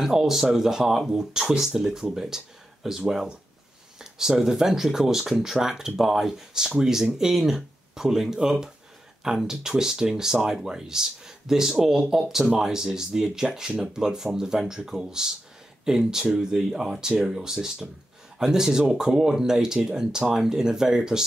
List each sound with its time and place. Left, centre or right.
0.0 s speech: centre